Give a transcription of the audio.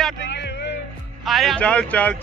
चल चल।